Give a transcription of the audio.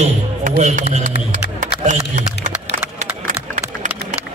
For welcoming me. Thank you.